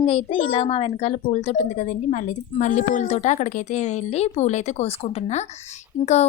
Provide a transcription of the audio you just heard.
అయితే ఇలా మా వెనకాల పూల తోట ఉంది కదండి, మల్లె పూల తోట, అక్కడికైతే వెళ్ళి పూలు అయితే కోసుకుంటున్నా. ఇంకా.